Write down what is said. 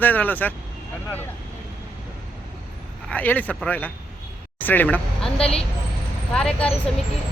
ಇದ್ರಲ್ಲ ಸರ್, ಹೇಳಿ ಸರ್, ಪರವಾಗಿಲ್ಲ. ಹೆಸರು ಹೇಳಿ ಮೇಡಮ್. ಅಂದಲಿ ಕಾರ್ಯಕಾರಿ ಸಮಿತಿ.